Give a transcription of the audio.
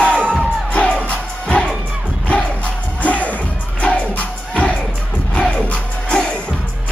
Hey, hey, hey, hey, hey, hey, hey, hey.